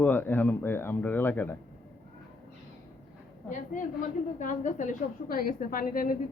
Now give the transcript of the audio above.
এখন আমরা এলাকাটা। ইয়াসিন, তোমার কিন্তু গাছ গাছালি সব শুকায় গেছে, পানি টানি।